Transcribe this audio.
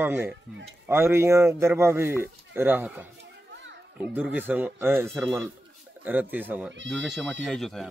में और यहाँ दरबा भी रहा था दुर्गे शर्मा रहते समय। दुर्गेश शर्मा टीआई जो था।